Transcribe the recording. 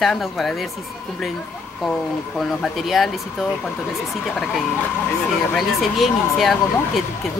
Para ver si cumplen con los materiales y todo cuanto necesite para que se realice bien y sea algo, ¿no?, que